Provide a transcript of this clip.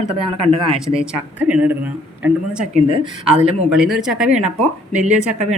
ഞങ്ങൾ കണ്ട കാഴ്ച ചക്ക വീണ് കിടക്കണം. 2-3 ചക്കയുണ്ട്. അതിൽ മുകളിൽ നിന്ന് ഒരു ചക്ക വീണപ്പോൾ വലിയൊരു ചക്ക വീണ.